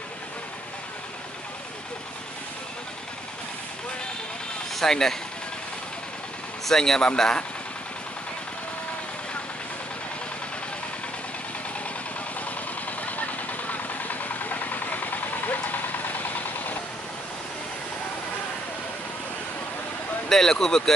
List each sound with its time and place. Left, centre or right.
4.7 s speech: centre
6.6 s speech: centre
13.0 s vehicle: left
20.2 s speech: centre